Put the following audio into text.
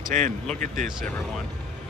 10. Look at this, everyone.